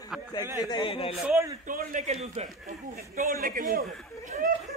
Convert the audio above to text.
Sexy था ये dialogue. Told like a loser. Told like a loser.